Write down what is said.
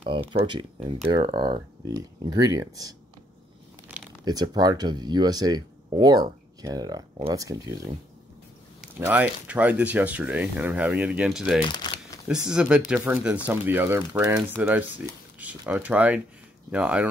of protein. And there are the ingredients. It's a product of USA or Canada. Well, that's confusing. Now, I tried this yesterday, and I'm having it again today. This is a bit different than some of the other brands that I've tried. Now, I don't